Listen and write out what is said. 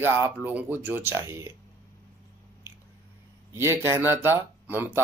आप लोगों को जो चाहिए। ये कहना था ममता।